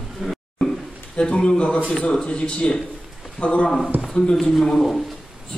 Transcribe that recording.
대통령 각하께서 재직 시에 탁월한 선견지명으로.